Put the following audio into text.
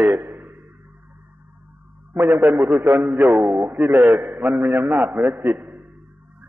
ส เมื่อยังเป็นปุถุชนอยู่กิเลสมันมีอำนาจเหนือจิต